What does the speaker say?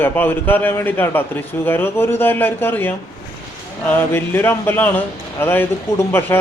അപ്പോൾ അവർക്ക് അറിയാൻ വേണ്ടിയിട്ടാട്ടോ. തൃശ്ശൂർക്കാർക്കൊക്കെ ഒരു ഇതെല്ലാവർക്കും അറിയാം. വലിയൊരു അമ്പലമാണ്. അതായത് കുടുംബക്ഷേത്രം.